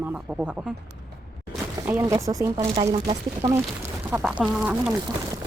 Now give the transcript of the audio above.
Mga makukuha ko, ha. Ayan guys, so same pa rin tayo ng plastic. Ito may nakapa akong mga ano manika.